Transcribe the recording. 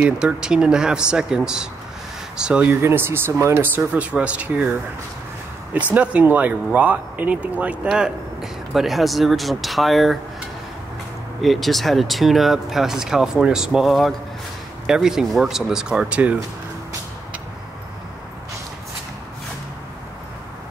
In 13 and a half seconds. So you're gonna see some minor surface rust here. It's nothing like rot, anything like that, but it has the original tire. It just had a tune-up, passes California smog. Everything works on this car too.